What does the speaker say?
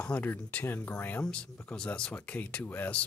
110 grams, because that's what K2S